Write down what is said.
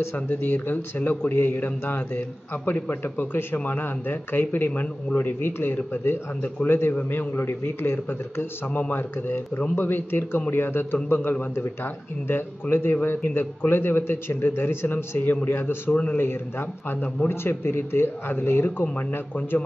சந்ததியர்கள் செல்லக்கூடிய இடம்தான் அது. அப்படிப்பட்ட பொக்கிஷமான அந்த கைப்பிடி மண் உங்களுடைய வீட்டில் இருப்பது அந்த குலதெய்வமே உங்களுடைய வீட்டில் இருப்பதற்கு சமமாக இருக்குது. ரொம்பவே தீர்க்க முடியாத துன்பங்கள் வந்துவிட்டா இந்த குலதெய்வத்தை சென்று தரிசனம் செய்ய முடியாத சூழ்நிலை இருந்தால் அந்த முடிச்சை பிரித்து அதில் இருக்கும் மண்ணை கொஞ்சமாக.